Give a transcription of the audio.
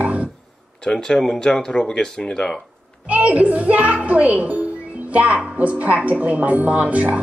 전체 문장 들어보겠습니다. Exactly! That was practically my mantra.